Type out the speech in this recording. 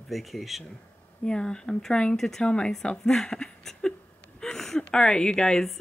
Vacation. Yeah, I'm trying to tell myself that. All right, you guys.